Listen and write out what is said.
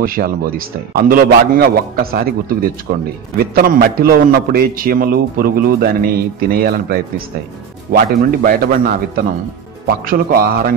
విషయాలను బోధిస్తాయి. అందులో భాగంగా ఒక్కసారి గుర్తుకు తెచ్చుకోండి. విత్తనం మట్టిలో ఉన్నప్పుడే చీమలు, పురుగులు దానిని తినేయాలని ప్రయత్నిస్తాయి. వాటి నుండి బయటపడిన ఆ విత్తనం పక్షులకు ఆహారంగా.